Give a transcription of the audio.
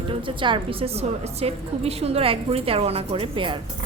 এটা হচ্ছে 4 পিসের সেট, খুবই সুন্দর, 1 ভরি 13 আনা করে পেয়ার।